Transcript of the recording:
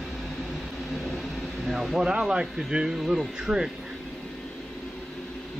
Now what I like to do, a little trick,